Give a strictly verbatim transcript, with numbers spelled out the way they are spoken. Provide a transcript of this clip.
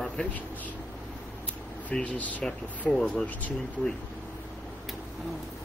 Our patience. Ephesians chapter four, verse two and three. Oh.